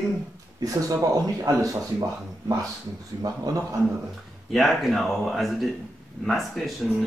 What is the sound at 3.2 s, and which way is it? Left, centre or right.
Speech, right.